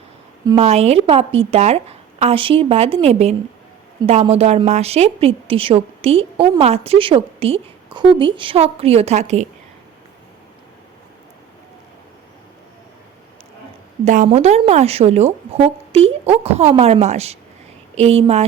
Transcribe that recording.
মায়ের বা পিতার আশীর্বাদ নেবেন। দামোদর মাসে পিতৃশক্তি ও মাতৃশক্তি খুবই সক্রিয় থাকে। দামোদর মাস হল ভক্তি ও ক্ষমার মাস। এই মাস।